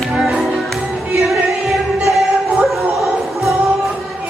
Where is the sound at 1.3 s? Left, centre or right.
Centre.